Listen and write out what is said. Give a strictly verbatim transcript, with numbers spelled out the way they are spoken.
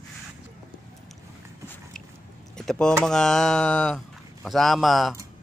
Ito po mga kasama.